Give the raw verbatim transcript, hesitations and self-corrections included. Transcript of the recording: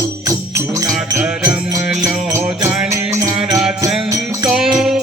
જૂના ધર્મ લો જાણી મારા સંતો.